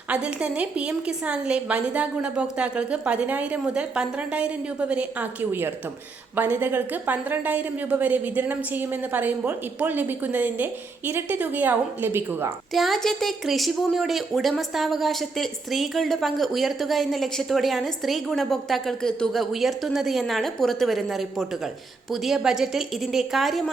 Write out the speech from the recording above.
അതിൽ തന്നെ PM കിസാനിലെ വനിതാ ഗുണഭോക്താക്കൾക്ക് 10,000 മുതൽ 12,000 രൂപ വരെ ആക്കി ഉയർത്തും. വനിതകൾക്ക് 12,000 രൂപ വരെ വിതരണം ചെയ്യുമെന്ന് പറയുമ്പോൾ ഇപ്പോൾ ലഭിക്കുന്നതിന്റെ ഇരട്ടി തുകയാവും ലഭിക്കുക. രാജ്യത്തെ കൃഷിഭൂമിയുടെ ഉടമസ്ഥാവകാശത്തിൽ സ്ത്രീകളുടെ പങ്ക് ഉയർത്തുക എന്ന ലക്ഷ്യത്തോടെയാണ് സ്ത്രീ ഗുണഭോക്താക്കൾക്ക് തുക ഉയർത്തുന്നത് എന്നാണ് പുറത്തുവരുന്ന റിപ്പോർട്ടുകൾ. പുതിയ ബജറ്റിൽ ഇതിന്റെ കാര്യമായ